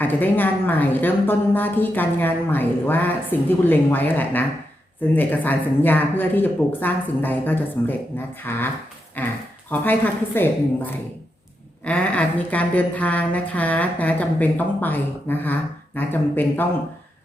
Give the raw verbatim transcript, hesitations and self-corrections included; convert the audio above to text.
อาจจะได้งานใหม่ เริ่มต้นหน้าที่การงานใหม่ หรือว่าสิ่งที่คุณเล็งไว้แหละนะเซ็นเอกสารสัญญาเพื่อที่จะปลูกสร้างสิ่งใดก็จะสำเร็จนะคะอ่าขอไพ่ทักพิเศษหนึ่งใบ อ่าอาจมีการเดินทางนะคะนะจำเป็นต้องไปนะคะนะจำเป็นต้อง